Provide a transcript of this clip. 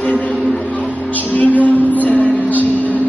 주변.